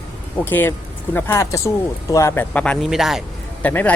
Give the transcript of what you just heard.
โอเค คุณภาพจะสู้ตัวแบบประมาณนี้ไม่ได้ แต่ไม่เป็นไร